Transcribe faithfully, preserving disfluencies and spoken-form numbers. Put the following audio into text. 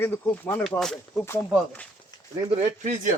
কিন্তু খুব মানের পাওয়া যায়, খুব কম পাওয়া যায়। এটা কিন্তু রেড ফ্রিজিয়ান।